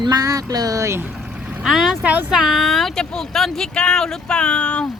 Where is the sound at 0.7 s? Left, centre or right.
Right.